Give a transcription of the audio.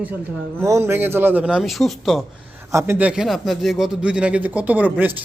চলতে পারবো না। মন ভেঙে চলা যাবে না, আমি সুস্থ। আপনি দেখেন আপনার যে গত 2 দিন আগে যে কত বড় ব্রেস্ট।